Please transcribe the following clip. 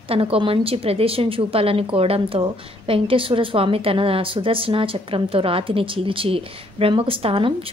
తనకు మంచి ప్రదేశం చూపాలని కోరడంతో వెంకటేశ్వర స్వామి తన సుదర్శన చక్రంతో రాతిని చీల్చి బ్రహ్మకు స్థానం.